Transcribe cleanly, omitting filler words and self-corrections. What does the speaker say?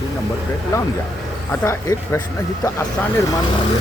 Number plate लावून घ्या. आता एक प्रश्न इथं असा निर्माण झालेला.